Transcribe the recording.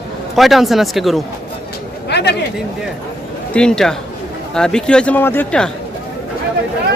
কয়টা আনছেন আজকে গরু? তিনটা। বিক্রি হয়েছে মামা দু একটা?